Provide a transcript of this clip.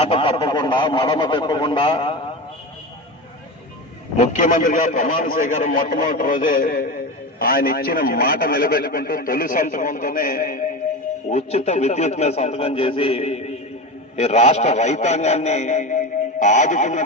తప్పకుండా, మడమ తిప్పకుండా ముఖ్యమంత్రిగా ప్రమాణ స్వీకారం మొట్టమొదటి రోజే ఆయన ఇచ్చిన మాట నిలబెట్టుకుంటూ తొలి సంతకంతోనే ఉచిత విద్యుత్ మీద సంతకం చేసి ఈ రాష్ట్ర రైతాంగాన్ని ఆదుకున్న.